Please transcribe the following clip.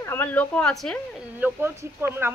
আমার লোকও আছে, লোকও ঠিক করবো না।